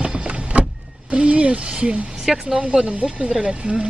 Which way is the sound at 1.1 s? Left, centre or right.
Right.